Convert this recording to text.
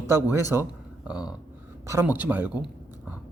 줬다고 해서 팔아먹지 말고.